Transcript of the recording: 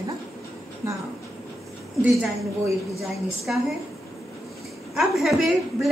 ना डिजाइन, वो एक डिजाइन इसका है। अब है।